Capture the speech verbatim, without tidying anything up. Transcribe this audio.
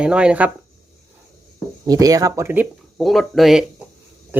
น้อยๆนะครับ มีแต่เอครับวัตถุดิบปรุงรสโดย